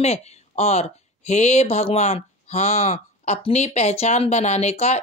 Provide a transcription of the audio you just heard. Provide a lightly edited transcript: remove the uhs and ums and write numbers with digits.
में। और हे भगवान, हाँ, अपनी पहचान बनाने का।